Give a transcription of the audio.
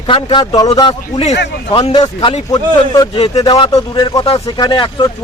এখানকার দলদাস পুলিশ সন্দেশখালী পর্যন্ত যেতে দেওয়া তো দূরের কথা, সেখানে 144।